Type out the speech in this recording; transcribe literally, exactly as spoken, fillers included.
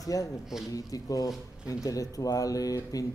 Políticos, intelectuales, pintores.